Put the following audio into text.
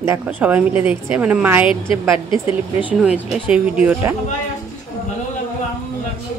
দেখো সবাই মিলে দেখছে, মানে মায়ের যে বার্থডে সেলিব্রেশন হয়েছিল সেই ভিডিওটা। সবাই আসছে, খুব ভালো লাগলো, আনন্দ লাগলো।